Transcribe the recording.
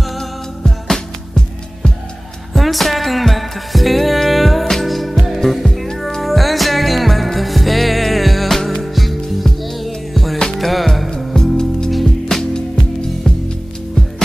I'm talking about the feels. I'm talking about the feels. What it does.